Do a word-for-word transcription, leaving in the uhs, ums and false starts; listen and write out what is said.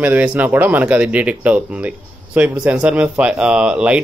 మీద వేసినా కూడా మనకు అది డిటెక్ట్ అవుతుంది. సో ఇప్పుడు సెన్సార్ మీద లైట్.